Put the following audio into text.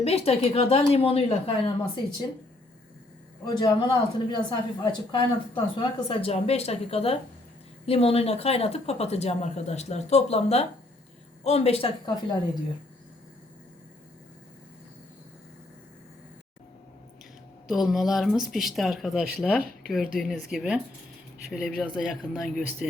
5 dakikada limonuyla kaynaması için ocağımın altını biraz hafif açıp kaynattıktan sonra kısacağım. 5 dakikada limonuyla kaynatıp kapatacağım arkadaşlar. Toplamda 15 dakika falan ediyor. Dolmalarımız pişti arkadaşlar. Gördüğünüz gibi. Şöyle biraz da yakından göstereyim.